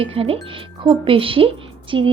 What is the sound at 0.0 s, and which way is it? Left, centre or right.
Speech, right.